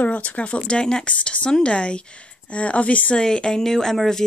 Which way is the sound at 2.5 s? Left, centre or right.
Left.